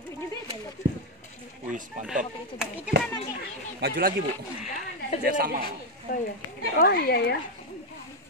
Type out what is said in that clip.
Wih, mantap. Maju lagi, Bu. Biar sama. Oh iya. Oh iya ya.